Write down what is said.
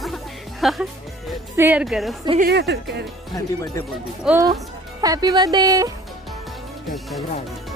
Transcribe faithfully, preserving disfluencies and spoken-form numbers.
Share करो, share करो। Happy birthday बोल दीजिए। ओ हैप्पी बर्थडे।